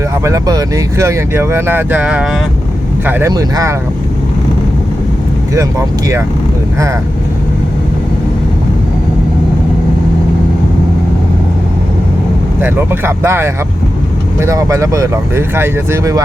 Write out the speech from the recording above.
เอาไประเบิดนี่เครื่องอย่างเดียวก็น่าจะ ขายได้15,000แล้วครับ เครื่องพร้อมเกียร์15,000แต่รถมันขับได้ครับ ไม่ต้องเอาไประเบิดหรอกหรือใครจะซื้อไปวาง